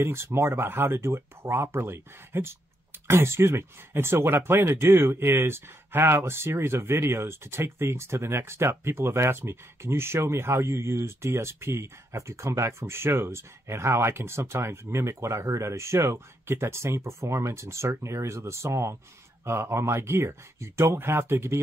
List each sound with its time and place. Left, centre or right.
0.0 s speech: right